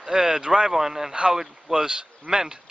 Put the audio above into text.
drive on and how it was meant.